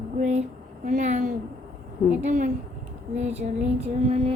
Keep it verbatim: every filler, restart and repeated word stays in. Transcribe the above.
Grape মানে আঙ্গুর। হুম। এটা মানে লিচু, লিচু মানে।